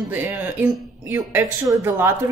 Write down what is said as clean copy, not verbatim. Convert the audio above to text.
In you actually the lottery.